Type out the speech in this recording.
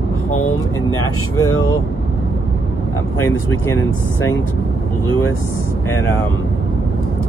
Home in Nashville. I'm playing this weekend in St. Louis, and